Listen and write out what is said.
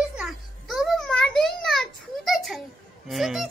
ना तब मार्दैन, छुँदै छैन। छुँदै।